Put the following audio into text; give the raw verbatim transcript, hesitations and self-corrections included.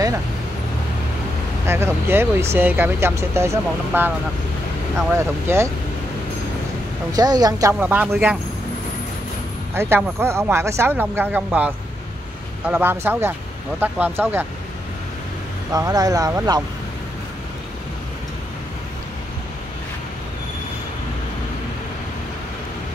Nè. Đây cái thùng chế của i xê ca bảy trăm xê tê sáu một năm ba rồi nè. Không, đây là thùng chế. Thùng chế găng trong là ba mươi găng. Ở trong là có, ở ngoài có sáu mươi lăm găng găng bờ. Gọi là ba mươi sáu găng, nội tắc ba mươi sáu găng. Còn ở đây là bánh lồng.